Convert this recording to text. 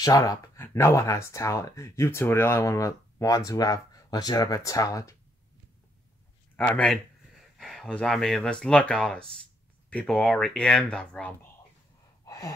Shut up. No one has talent. You two are the only ones who have legitimate talent. I mean, let's look at all this people already in the Rumble.